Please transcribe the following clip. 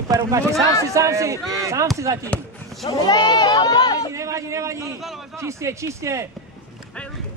Super, Lukáši, sám si zatím. Nevadí, nevadí, nevadí. Čistě, čistě.